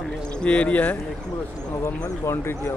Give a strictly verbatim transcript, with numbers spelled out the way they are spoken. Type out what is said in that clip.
ये एरिया है मुकम्मल बाउंड्री किया।